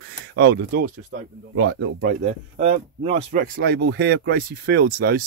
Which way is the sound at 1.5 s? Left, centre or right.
Right.